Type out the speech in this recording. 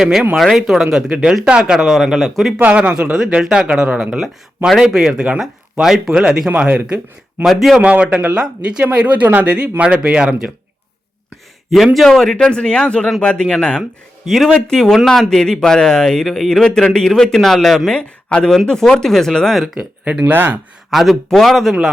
மழை தொடங்கிறதுக்கு டெல்டா கடலோரங்களில், குறிப்பாக நான் சொல்கிறது டெல்டா கடலோரங்களில் மழை பெய்யறதுக்கான வாய்ப்புகள் அதிகமாக இருக்குது. மத்திய மாவட்டங்கள்லாம் நிச்சயமாக 21ஆம் தேதி மழை பெய்ய ஆரம்பிச்சிடும். எம்ஜிஓ ரிட்டர்ன்ஸ்னு ஏன் சொல்கிறேன்னு பார்த்தீங்கன்னா, 21ஆம் தேதி 22, 24லுமே அது வந்து ஃபோர்த்து ஃபேஸில் தான் இருக்குது. ரைட்டுங்களா? அது போகிறதும் இல்லாமல்.